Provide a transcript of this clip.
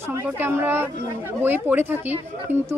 সম্পর্কে আমরা বইয়ে পড়ে থাকি, কিন্তু।